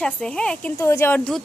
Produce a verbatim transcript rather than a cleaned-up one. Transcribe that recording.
আছে, হ্যাঁ, কিন্তু ওই যে ওর দুধ।